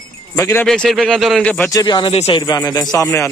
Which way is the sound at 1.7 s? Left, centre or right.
Left.